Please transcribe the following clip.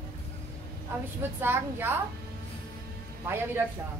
Aber ich würde sagen, ja, war ja wieder klar.